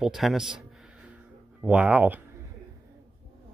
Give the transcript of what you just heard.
Tennis. Wow.